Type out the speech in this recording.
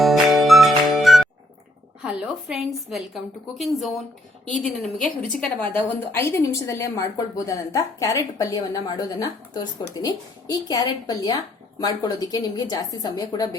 Hello friends, welcome to Cooking Zone. ಈ ದಿನ ನಿಮಗೆ ರುಚಿಕರವಾದ ಒಂದು 5 ನಿಮಿಷದಲ್ಲೇ ಮಾಡ್ಕೊಳ್ಬಹುದಾದಂತ ಕ್ಯಾರೆಟ್ ಪಲ್ಯವನ್ನ ಮಾಡೋದನ್ನ ತೋರಿಸ್ಕೊಡ್ತೀನಿ. ಈ ಕ್ಯಾರೆಟ್ ಪಲ್ಯ ಮಾಡ್ಕೊಳ್ಳೋದಿಕ್ಕೆ ನಿಮಗೆ ಜಾಸ್ತಿ ಸಮಯ ಕೂಡ.